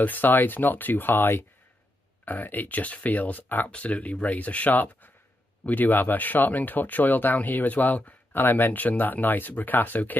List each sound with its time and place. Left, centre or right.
0.0 s speech: left